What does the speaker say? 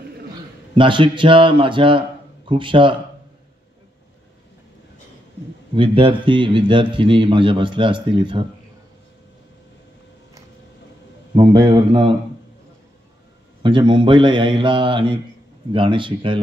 नाशिकच्या माझ्या खूपशा विद्यार्थी विद्यार्थिनी माझ्या बसल्या असतील इथं. मुंबईवरनं, म्हणजे मुंबईला यायला आणि गाणं शिकायला.